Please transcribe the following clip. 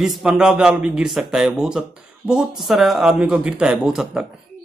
20-15 बाल भी गिर सकता है, बहुत बहुत सारा आदमी को गिरता है बहुत हद तक।